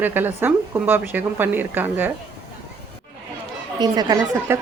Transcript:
கலசம் கும்பாபிஷேகம் பண்ணியிருக்காங்க. இந்த கலசத்தை